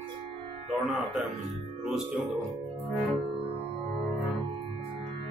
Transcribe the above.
दौड़ना आता है मुझे, रोज क्यों दौड़ूं।